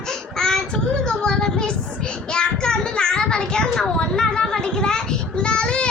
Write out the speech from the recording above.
நான் ஸ்கூலுக்கு போகிறேன் மிஸ். என் அக்கா வந்து நானாக படிக்கிறேன், நான் ஒன்றா தான் படிக்கிறேன். இருந்தாலும்.